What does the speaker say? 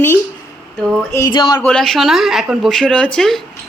তো এই যে আমার গোলা সোনা এখন বসে রয়েছে।